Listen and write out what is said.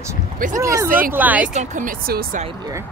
Basically, it's saying please don't commit suicide here.